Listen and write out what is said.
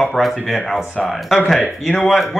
Paparazzi van outside. Okay, you know what? We're